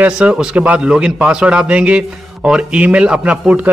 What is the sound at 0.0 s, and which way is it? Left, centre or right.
A man's voice, centre.